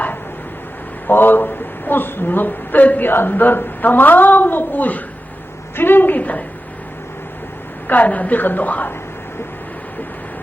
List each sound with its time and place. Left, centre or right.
1.0 s a woman's voice: left
3.1 s speech: left
7.9 s speech: left